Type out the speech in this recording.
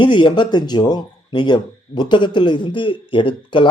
இது 85ம் நீங்கள் புத்தகத்தில் இருந்து எடுக்கலாம்.